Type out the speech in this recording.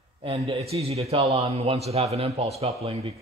And it's easy to tell on ones that have an impulse coupling.